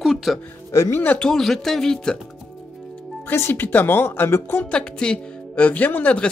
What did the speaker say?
Écoute, Minato, je t'invite précipitamment à me contacter via mon adresse.